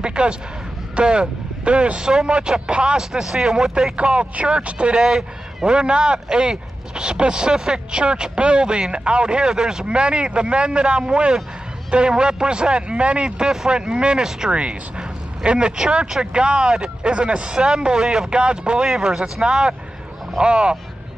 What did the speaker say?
Because there is so much apostasy in what they call church today. We're not a specific church building out here. There's many, the men that I'm with, they represent many different ministries. And the Church of God is an assembly of God's believers. It's not